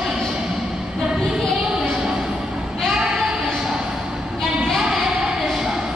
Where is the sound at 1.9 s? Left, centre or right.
Centre.